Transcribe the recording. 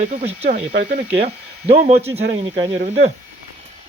끊고 싶죠? 예, 빨리 끊을게요. 너무 멋진 차량이니까요, 여러분들.